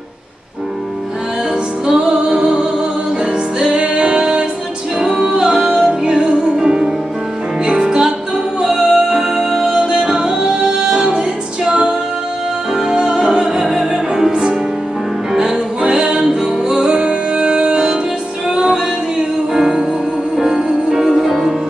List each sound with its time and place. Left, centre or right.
1.9 s music: centre
9.8 s music: centre